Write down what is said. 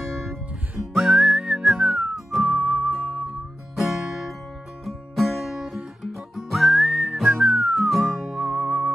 (no speech)